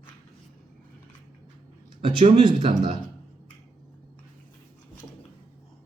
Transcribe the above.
Açıyor muyuz bir tane daha?